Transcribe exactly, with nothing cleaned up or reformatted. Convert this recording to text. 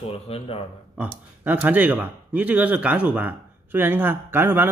说的很这儿啊，咱看这个吧，你这个是干竖板，首先你看干竖板的。